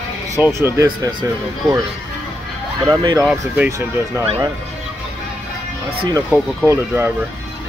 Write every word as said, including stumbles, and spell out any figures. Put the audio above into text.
Social distancing, of course. But I made an observation just now, right? I seen a Coca-Cola driver.